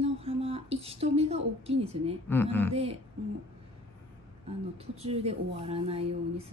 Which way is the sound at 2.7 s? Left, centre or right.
Centre.